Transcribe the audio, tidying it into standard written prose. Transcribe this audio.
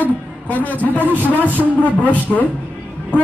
Netaji Subhash Chandra বোসকে।